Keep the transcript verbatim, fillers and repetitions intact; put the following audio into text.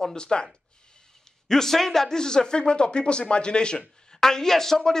understand. You're saying that this is a figment of people's imagination. And yet somebody